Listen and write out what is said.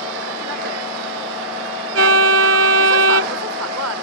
Cosa fa? Cosa fa? Guarda.